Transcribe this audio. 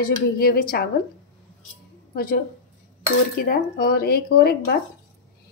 जो भीगे हुए चावल और जो तुअर की दाल। और एक बात।